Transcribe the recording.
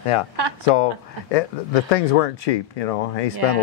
Yeah. So the things weren't cheap, you know. He spent a